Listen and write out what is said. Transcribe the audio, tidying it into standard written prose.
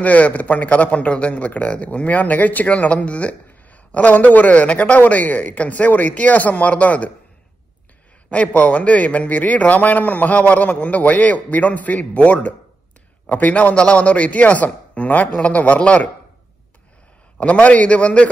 இது பண்ணி கதை பண்ணுறதுங்கிறது கிடையாது. உண்மையான நிகழ்ச்சிகள் நடந்தது. அதை வந்து ஒரு என்ன கேட்டால் ஒரு can say ஒரு இத்திஹாசம் மாதிரி தான் அது. இப்போ வந்து when we read Ramayanam and Mahabharatam, நமக்கு வந்து why we don't feel bored அப்படின்னா வந்து அதெல்லாம் வந்து ஒரு இத்திஹாசம், நம்ம நாட்டில் நடந்த வரலாறு. அந்த மாதிரி இது வந்து.